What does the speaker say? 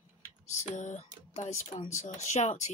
So that is the plan. So shout out to you.